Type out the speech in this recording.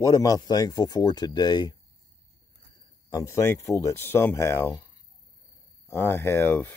What am I thankful for today? I'm thankful that somehow I have